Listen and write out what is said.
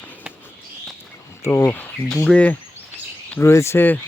তো দূরে রয়েছে।